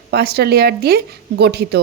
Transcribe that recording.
পাঁচটা লেয়ার দিয়ে গঠিত।